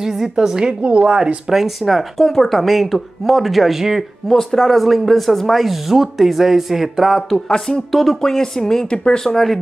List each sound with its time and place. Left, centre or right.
0.0 s a woman's voice: centre; by 1.4 s right
1.5 s speech: centre
4.3 s speech: centre
8.2 s speech: centre
9.2 s speech: centre